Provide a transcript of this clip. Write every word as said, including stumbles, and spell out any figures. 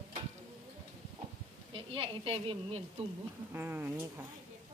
เอียไอแต่เวียมเมียนตุ่ม อ่านี่ค่ะ